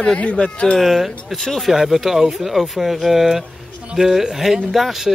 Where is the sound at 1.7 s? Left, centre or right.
Centre.